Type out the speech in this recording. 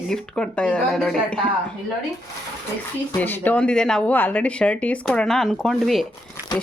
Gift ಕೊಡ್ತಾ ಇದ್ದಾಳೆ ನೋಡಿ. ಇಲ್ಲಿ ನೋಡಿ. ಎಷ್ಟೊಂದಿದೆ. ನಾವು ಆಲ್ರೆಡಿ ಶರ್ಟ್ ಈಸ್ಕೊಡೋಣ ಅನ್ಕೊಂಡ್ವಿ.